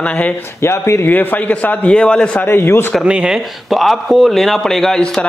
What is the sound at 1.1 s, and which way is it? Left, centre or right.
Speech, left.